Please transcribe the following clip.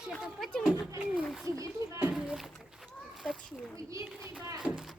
Та потім зупинюсь і буду бігати. Качелі.